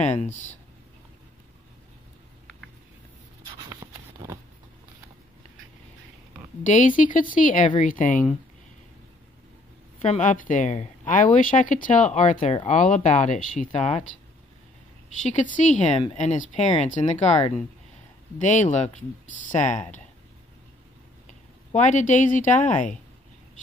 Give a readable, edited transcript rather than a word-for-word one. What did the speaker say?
Friends. Daisy could see everything from up there. I wish I could tell Arthur all about it, she thought. She could see him and his parents in the garden. They looked sad. Why did Daisy die?